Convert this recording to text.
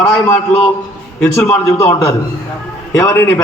పరాయి మాటలు, హెచ్చుల మాటలు చెబుతూ ఉంటారు. ఏమని నీ